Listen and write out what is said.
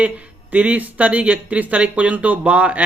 30 তারিখ 31 তারিখ পর্যন্ত বা।